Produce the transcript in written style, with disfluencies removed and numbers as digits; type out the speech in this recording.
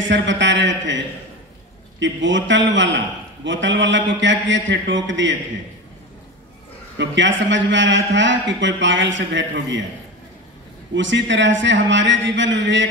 Sir बता रहे थे कि बोतल वाला को क्या किए थे, टोक दिए थे। तो क्या समझ में आ रहा था कि कोई पागल से भेंट हो गया। उसी तरह से हमारे जीवन में भी एक।